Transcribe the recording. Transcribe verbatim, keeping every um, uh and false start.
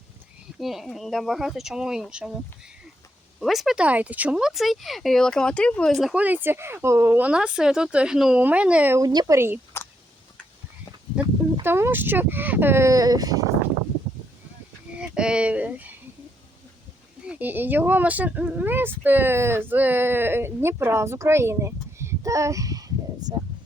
І да багато чому іншому. Ви спитаєте, чому цей е, локомотив знаходиться о, у нас е, тут, е, ну, у мене у Дніпрі? Та- Тому що е, е, і- його машинист е, з е, Дніпра, з України. Та е, це.